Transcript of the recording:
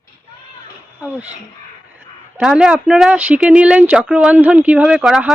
অবশ্যই। তাহলে আপনারা শিখে নিলেন চক্রবন্ধন কিভাবে করা হয়।